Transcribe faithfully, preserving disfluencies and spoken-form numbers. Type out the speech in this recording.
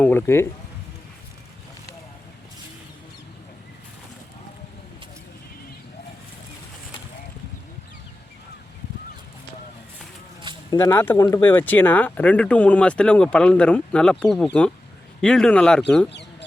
உங்களுக்கு. இந்த நாற்றை கொண்டு போய் வச்சீங்கன்னா ரெண்டு டு மூணு மாதத்துல உங்கள் பலன் தரும். நல்லா பூ பூக்கும், ஈல்டும் நல்லாயிருக்கும்.